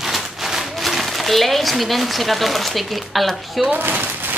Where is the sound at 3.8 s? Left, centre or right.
Right.